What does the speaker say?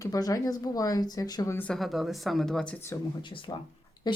Бажання збуваються, якщо ви їх загадали саме 27 числа.